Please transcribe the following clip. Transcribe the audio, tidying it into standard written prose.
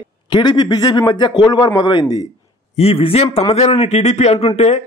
TDP BJP మధ్య cold war మొదలైంది. ఈ విజయం తమదేనని టీడీపీ అంటుంటే